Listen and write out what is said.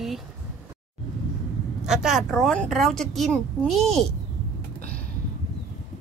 อากาศร้อนเราจะกินนี่